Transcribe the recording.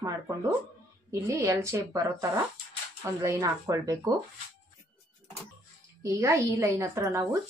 ಮಾಡಿಕೊಂಡು ಇಲ್ಲಿ L shape ಬರೋ ಥರ ಒಂದು ಲೈನ್ ಹಾಕ್ಕೊಳ್ಬೇಕು. ಈಗ ಈ ಲೈನ್ ಹತ್ರ ನಾವು